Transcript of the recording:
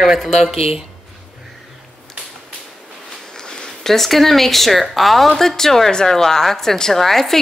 With Loki. Just gonna make sure all the doors are locked until I figure.